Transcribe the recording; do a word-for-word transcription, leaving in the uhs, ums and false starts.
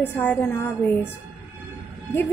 Is higher than our ways. Give.